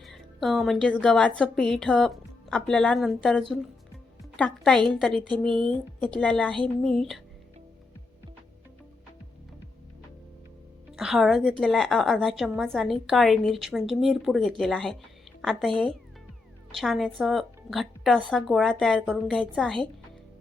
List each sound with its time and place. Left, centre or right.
0.0 s a woman's voice: centre
10.9 s a woman's voice: centre